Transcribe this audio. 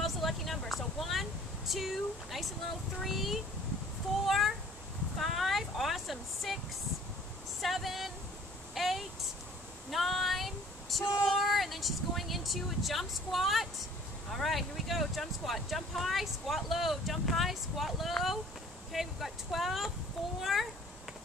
12's a lucky number. So 1, 2, nice and low, 3, 4, 5, awesome, 6, 7, 8, 9, 2 more, and then she's going into a jump squat. All right, here we go, jump squat. Jump high, squat low, jump high, squat low. Okay, we've got 12, 4,